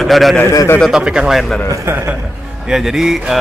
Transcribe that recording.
Udah, itu topik yang lain. Udah. Ya, jadi.